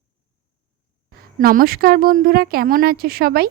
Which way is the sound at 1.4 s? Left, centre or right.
Right.